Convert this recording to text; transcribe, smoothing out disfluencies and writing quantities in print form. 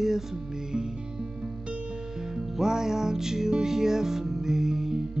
Here for me? Why aren't you here for me?